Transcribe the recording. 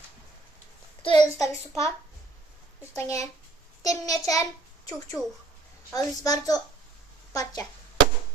Który zostawi supa? Zostanie tym mieczem ciuch ciuch. Ale jest bardzo. Patrzcie.